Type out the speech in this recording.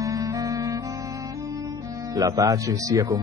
La pace sia con